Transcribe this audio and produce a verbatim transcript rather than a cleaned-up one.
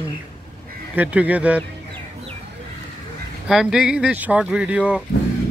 Get together. I am taking this short video.